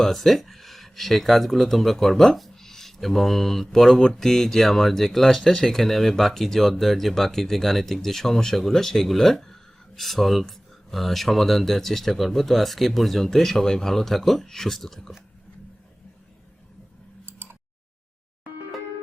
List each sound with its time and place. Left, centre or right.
0.0 s speech: centre
17.2 s tick: right